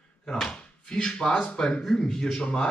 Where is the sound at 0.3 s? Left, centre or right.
Centre.